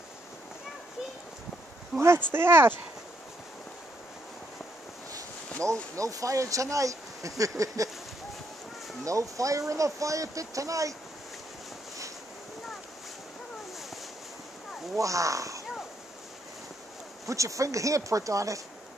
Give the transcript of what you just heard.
What's that? No, no fire tonight. No fire in the fire pit tonight. Wow. Put your finger handprint on it.